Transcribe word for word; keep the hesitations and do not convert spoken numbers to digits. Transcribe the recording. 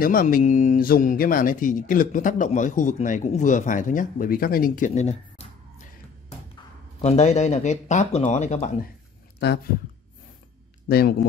Nếu mà mình dùng cái màn này thì cái lực nó tác động vào cái khu vực này cũng vừa phải thôi nhé, bởi vì các cái linh kiện đây này. Còn đây đây là cái tab của nó này các bạn này, tab. Đây là một.